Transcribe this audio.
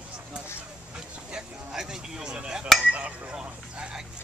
Yeah, I think NFL, not for long.